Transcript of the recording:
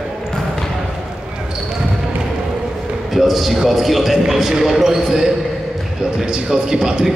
Piotr Cichocki oderwał się od obrońcy. Piotr Cichocki, Patryk.